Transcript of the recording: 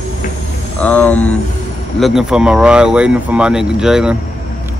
Looking for my ride, waiting for my nigga Jalen.